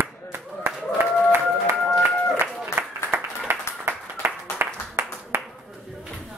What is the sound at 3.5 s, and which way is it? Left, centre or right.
Clapping, right.